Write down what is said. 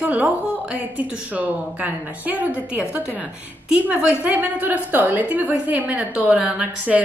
Λόγο, τι τους κάνει να χαίρονται, τι αυτό, τι ένα. Τι με βοηθάει εμένα τώρα αυτό, δηλαδή τι με βοηθάει εμένα τώρα να ξέρω.